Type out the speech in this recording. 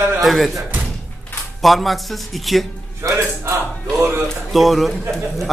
Evet. Parmaksız 2. Şöyle. Ha, doğru. Doğru.